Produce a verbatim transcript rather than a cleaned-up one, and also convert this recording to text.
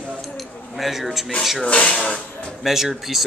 Measure to make sure our measured piece.